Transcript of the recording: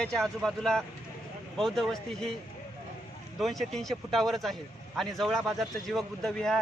त्याच्या आजूबाजूला बौद्ध वस्ती ही 200-300 फुटावरच आहे आणि जवळा बाजारचं जीवक बुद्ध विहार.